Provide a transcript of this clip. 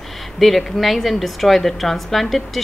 They recognize and destroy the transplanted tissue.